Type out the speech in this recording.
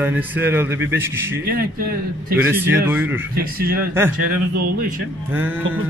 Tanesi herhalde bir 5 kişiyi Genellikle ölesiye doyurur. Tekstilciler çevremizde olduğu için toplu.